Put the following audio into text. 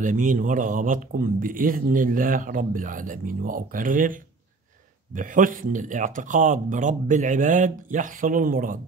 العالمين ورغبتكم بإذن الله رب العالمين. وأكرر، بحسن الاعتقاد برب العباد يحصل المراد.